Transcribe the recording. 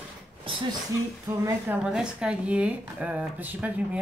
Ceci pour mettre dans mon escalier, parce que j'ai pas de lumière.